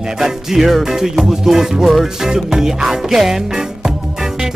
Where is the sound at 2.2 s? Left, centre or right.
Centre.